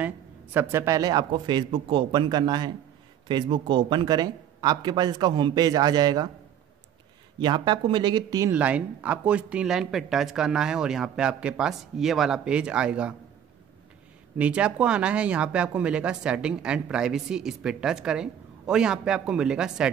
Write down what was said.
सबसे पहले आपको फेसबुक को ओपन करना है। फेसबुक को ओपन करें, आपके पास इसका होम पेज आ जाएगा। यहाँ पे आपको मिलेगी 3 लाइन, आपको इस 3 लाइन पे टच करना है और यहाँ पे आपके पास ये वाला पेज आएगा। नीचे आपको आना है, यहाँ पे आपको मिलेगा setting and privacy, इस पे टच करें और यहाँ पे आपको मिलेगा।